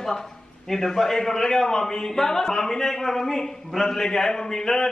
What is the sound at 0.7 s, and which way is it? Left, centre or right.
A man's voice, centre.